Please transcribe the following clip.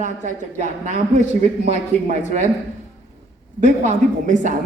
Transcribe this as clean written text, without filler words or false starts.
ดาลใจจากหยาดน้ำเพื่อชีวิต My King My Strength ด้วยความที่ผมเป็นสาว